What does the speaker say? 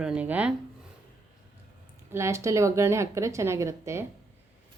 ಈಗ ಲಾಸ್ಟಲ್ಲಿ ಒಗ್ಗರಣೆ ಹಾಕಿದ್ರೆ ಚೆನ್ನಾಗಿರುತ್ತೆ.